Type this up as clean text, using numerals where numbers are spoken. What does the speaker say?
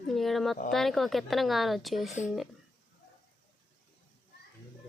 ఈడ మొత్తానికి ఒక ఇత్తనం కాని వచ్చేసింది.